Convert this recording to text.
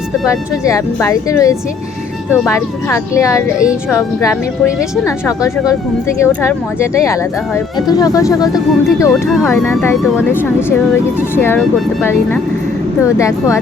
বুঝতে পারছো যে আমি বাড়িতে রয়েছি। তো বাড়িতে থাকলে আর এই সব গ্রামের পরিবেশে না সকাল সকাল ঘুম থেকে ওঠার মজাটাই আলাদা হয়। এত সকাল সকাল তো ঘুম থেকে ওঠা হয় না, তাই তোমাদের সঙ্গে সেভাবে কিছু শেয়ারও করতে পারি না। তো দেখো।